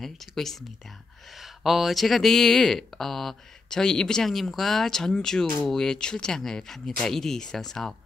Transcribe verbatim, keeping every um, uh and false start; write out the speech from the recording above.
찍고 있습니다. 어, 제가 내일 어, 저희 이 부장님과 전주에 출장을 갑니다. 일이 있어서.